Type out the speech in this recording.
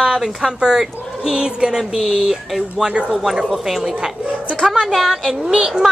And comfort. He's gonna be a wonderful, wonderful family pet. So come on down and meet